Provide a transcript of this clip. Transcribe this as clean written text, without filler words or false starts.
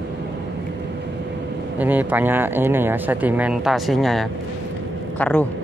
Ini banyak ini ya sedimentasinya ya, keruh.